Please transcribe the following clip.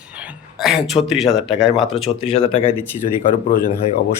36,000 টাকায়, মাত্র 36,000 টাকায় দিচ্ছি। যদি কারো প্রয়োজন হয় অবশ্যই।